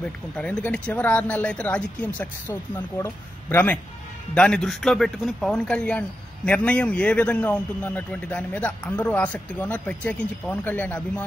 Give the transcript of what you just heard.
పెట్టుకుంటారు. ఎందుకంటే చివరి 6 నెలలు అయితే రాజకీయం సక్సెస్ అవుతుంది అనుకోవడం భ్రమే. దాన్ని దృష్టిలో పెట్టుకుని పవన్ కళ్యాణ్ నిర్ణయం ఏ విధంగా ఉంటుందన్నటువంటి దాని మీద అందరూ ఆసక్తిగా ఉన్నారు. ప్రత్యేకించి పవన్ కళ్యాణ్ అభిమానులు.